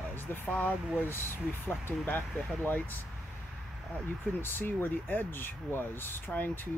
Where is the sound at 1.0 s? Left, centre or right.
Left.